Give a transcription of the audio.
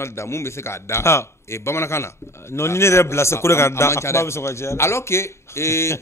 Da mun bɛ se k'a da bamanankan na. Non, ni ne yɛrɛ bila se ko de ka da, a kuma bɛ sɔn ka caya. Alors que.